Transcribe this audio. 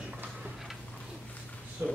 So.